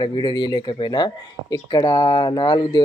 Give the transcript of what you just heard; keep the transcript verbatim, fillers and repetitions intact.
Video తీయలేకపోయినా. ఇక్కడ నాలుగు.